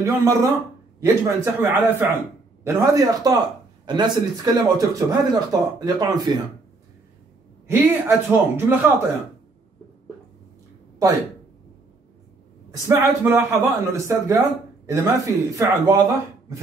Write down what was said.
مليون مرة يجب أن تحوي على فعل، لأنه هذه أخطاء الناس اللي تتكلم أو تكتب، هذه الأخطاء اللي يقعون فيها. He at home جملة خاطئة. طيب، سمعت ملاحظة أنه الأستاذ قال إذا ما في فعل واضح.